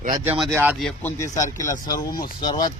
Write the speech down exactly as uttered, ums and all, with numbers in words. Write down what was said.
राज्यामध्ये आज एकोणतीस तारखेला सर्व सर्वात.